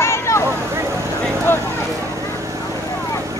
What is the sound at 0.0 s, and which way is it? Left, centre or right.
Boat, left.